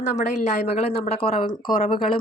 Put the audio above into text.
നമ്മുടെ ഇല്ലായ്മകളും നമ്മുടെ കുറവുകളും.